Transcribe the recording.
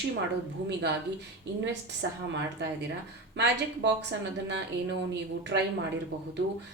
ಮಾಡೋ ಭೂಮಿಗಾಗಿ ಇನ್ವೆಸ್ಟ್ ಸಹ ಮಾಡ್ತಾ ಇದ್ದೀರಾ. ಮ್ಯಾಜಿಕ್ ಬಾಕ್ಸ್ ಅನ್ನೋದನ್ನು ಏನೋ ನೀವು ಟ್ರೈ ಮಾಡಿರಬಹುದು.